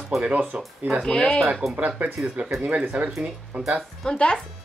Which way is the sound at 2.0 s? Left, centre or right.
Right.